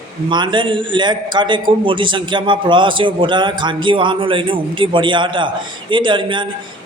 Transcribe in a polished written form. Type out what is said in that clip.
Mandan lake ખાતે ખૂબ મોટી સંખ્યામાં પ્રવાસીઓ પોતાના ખાનગી વાહનો લઈને ઉમટી પડ્યા હતા. એ દરમિયાન.